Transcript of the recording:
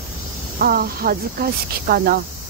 ああ、恥ずかしきかな。